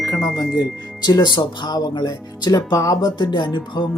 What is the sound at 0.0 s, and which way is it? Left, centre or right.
Music, left.